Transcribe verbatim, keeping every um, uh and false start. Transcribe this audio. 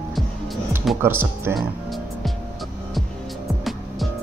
वो कर सकते हैं।